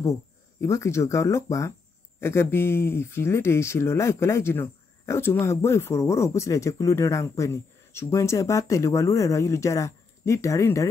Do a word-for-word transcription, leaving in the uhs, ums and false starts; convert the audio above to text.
Igbákejì ọ̀gá ọlọ́pàá. Gẹ́gẹ́ bí ìfiléde ṣe lọ láìpẹ́ láì jìnnà, ẹ ó tún máa gbọ́ ìfọ̀rọ̀wọ́rọ̀ bó tilẹ̀ jẹ́ pé ló ní ráńpẹ́ ni, ṣùgbọ́n ẹni tí ẹ bá tẹ̀lé wa lórí ẹ̀rọ ayélujára ní ìdarí ìdarí.